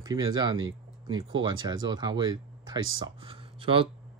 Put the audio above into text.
平平的这样你扩管起来之后，它会太少，所以要。